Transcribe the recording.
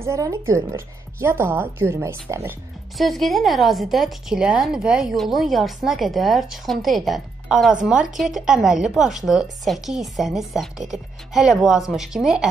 Mənzərəni görmür ya da görmək istəmir. Sözgedən ərazidə tikilən və yolun yarısına qədər çıxıntı edən Araz Market əməlli başlı səki hissəni zəbt edib. Hələ bu azmış kimi.